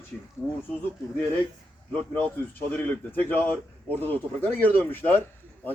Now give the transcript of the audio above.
İçin uğursuzluktur diyerek 4600 çadırıyla birlikte tekrar Orta Doğu topraklarına geri dönmüşler.